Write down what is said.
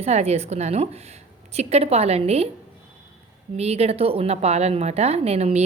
అలా చేసుకున్నాను. చిక్కటి పాలండి, మీగడతో ఉన్న పాలన్నమాట. నేను.